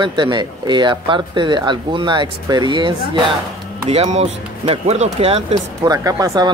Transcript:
Cuénteme, aparte de alguna experiencia, digamos, me acuerdo que antes por acá pasaban